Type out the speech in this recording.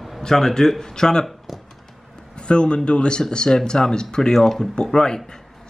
Trying to film and do this at the same time is pretty awkward, but right.